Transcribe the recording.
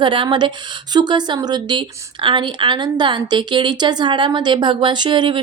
घरामध्ये सुख, समृद्धी आणि आनंद आणते. केळीच्या झाडामध्ये भगवान श्रीहरी.